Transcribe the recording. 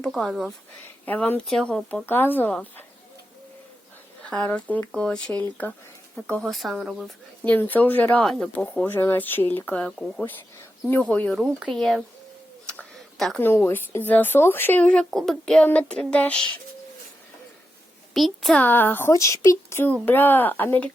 Показував. Я вам цього показував. Хорошенького челіка, якого сам робив. Ні, ну це вже реально похоже на челіка якогось. В нього і руки є. Так, ну ось, засохший вже кубик Geometry Dash. Піца, хочеш піцу, бра, американську.